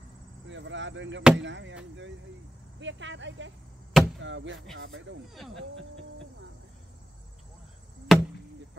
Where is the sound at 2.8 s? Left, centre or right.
Right.